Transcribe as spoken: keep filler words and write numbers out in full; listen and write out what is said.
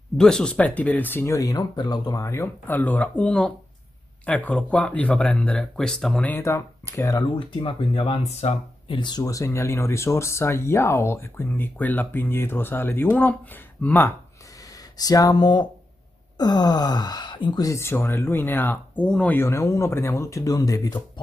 Due sospetti per il signorino, per l'automario. Allora, uno, eccolo qua, gli fa prendere questa moneta, che era l'ultima, quindi avanza il suo segnalino risorsa, Yao, e quindi quella più indietro sale di uno, ma siamo uh, Inquisizione, lui ne ha uno, io ne ho uno, prendiamo tutti e due un debito.